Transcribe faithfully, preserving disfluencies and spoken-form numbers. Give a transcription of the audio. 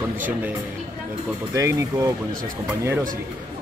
Condición de, del cuerpo técnico, conhecer os companheiros e.